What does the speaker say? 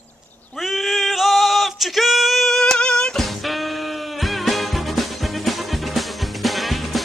We love chicken!